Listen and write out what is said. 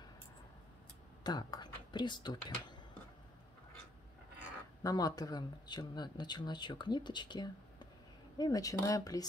Так, приступим. Наматываем на челночок ниточки и начинаем плести.